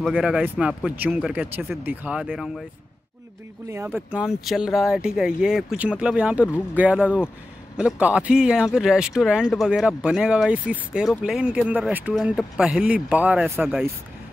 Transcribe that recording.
वगैरह गाइस मैं आपको जूम करके अच्छे से दिखा दे रहा हूँ गाइस। बिल्कुल बिल्कुल यहाँ पे काम चल रहा है, ठीक है। ये कुछ मतलब यहाँ पे रुक गया था तो मतलब काफ़ी यहाँ पे रेस्टोरेंट वगैरह बनेगा गाइस। इस एरोप्लेन के अंदर रेस्टोरेंट पहली बार ऐसा गाइस।